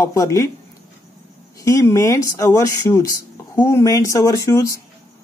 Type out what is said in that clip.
Properly. He mends our shoes. Who mends our shoes?